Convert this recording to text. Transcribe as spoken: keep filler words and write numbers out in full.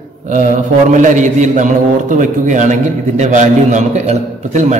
Formula രീതിയിൽ നമ്മൾ ഓർത്തു വെക്കുകയാണെങ്കിൽ ഇതിന്റെ വാല്യൂ നമുക്ക് എളുപ്പത്തിൽ.